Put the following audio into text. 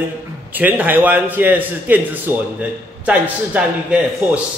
全台湾现在是电子锁，你的市占率应该也破10。